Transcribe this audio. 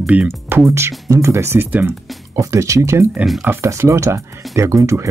Be put into the system of the chicken, and after slaughter they are going to